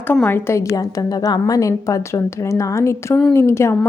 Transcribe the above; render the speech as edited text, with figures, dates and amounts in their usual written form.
ಯಾಕಮ್ಮ ಅಳ್ತಾ ಇದೆಯಾ ಅಂತಂದಾಗ ಅಮ್ಮ ನೆನಪಾದ್ರು ಅಂತಾಳೆ. ನಾನಿದ್ರೂ ನಿನಗೆ ಅಮ್ಮ.